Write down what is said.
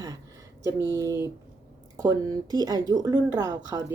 จะมี คนที่อายุรุ่นราวคราวเดียว